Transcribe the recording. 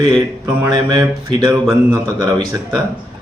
એ પ્રમાણે અમે ફીડરો બંધ નહોતા કરાવી શકતા.